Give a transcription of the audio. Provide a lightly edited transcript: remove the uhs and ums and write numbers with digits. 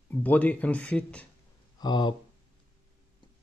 Body and feet.